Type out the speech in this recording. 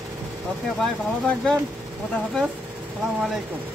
ওকে ভাই, ভালো থাকবেন, খোদা হাফেজ, আসসালামু আলাইকুম।